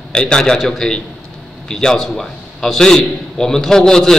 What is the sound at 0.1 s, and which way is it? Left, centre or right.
A man's voice, centre.